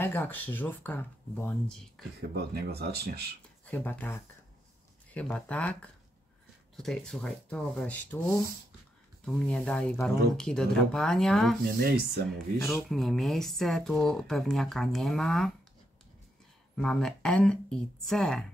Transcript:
Mega krzyżówka Bondzik. I chyba od niego zaczniesz. Chyba tak. Chyba tak. Tutaj, słuchaj, to weź tu. Tu mnie daj warunki do drapania. Rób mnie miejsce, mówisz. Rób mnie miejsce. Tu pewniaka nie ma. Mamy N i C.